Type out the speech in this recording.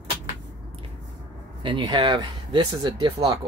And you have, this is a Difflock